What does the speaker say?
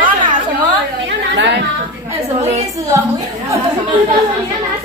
要拿什么？来，哎，什么意思啊？